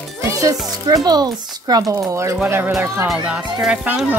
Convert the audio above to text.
It's a scribble scrubble or whatever they're called, Oscar. I found